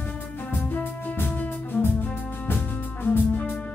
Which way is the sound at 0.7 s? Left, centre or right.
Left.